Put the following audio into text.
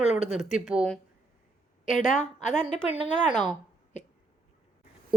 ഇവിടെ നിർത്തിപ്പോവും. എടാ, അതെന്റെ പെണ്ണുങ്ങളാണോ?